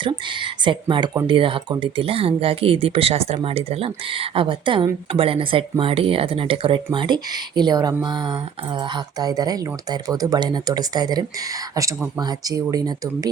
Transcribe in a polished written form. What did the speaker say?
Set ಮಾಡ್ಕೊಂಡು ಹಾಕ್ಕೊಂಡಿದ್ದಿಲ್ಲ. ಹಾಗಾಗಿ ದೀಪಶಾಸ್ತ್ರ ಮಾಡಿದ್ರಲ್ಲ, ಅವತ್ತು ಬಳೆನ ಸೆಟ್ ಮಾಡಿ ಅದನ್ನು ಡೆಕೋರೇಟ್ ಮಾಡಿ ಇಲ್ಲಿ ಅವರಮ್ಮ ಹಾಕ್ತಾ ಇದ್ದಾರೆ. ಇಲ್ಲಿ ನೋಡ್ತಾ ಇರ್ಬೋದು, ಬಳೆನ ತೊಡಸ್ತಾ ಇದ್ದಾರೆ. ಅರ್ಶಿನ ಕುಂಕುಮ ಹಚ್ಚಿ ಉಡಿನ ತುಂಬಿ.